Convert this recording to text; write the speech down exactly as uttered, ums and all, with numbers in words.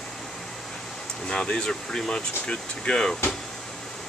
And now these are pretty much good to go.